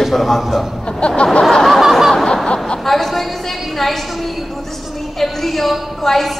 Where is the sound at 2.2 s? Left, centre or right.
Centre.